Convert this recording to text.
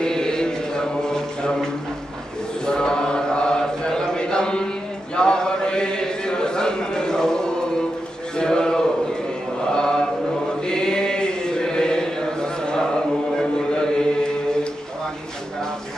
मोक्षं विश्वनाथाष्टकमिदं यावते शिवसन्निधौ शिवलोके प्राप्नोति शिवेन सह मोदये।